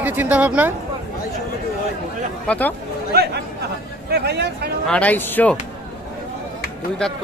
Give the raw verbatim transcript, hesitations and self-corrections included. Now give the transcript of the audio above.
চিন্তা ভাবনা কত? আড়াইশো। দুই দাঁত।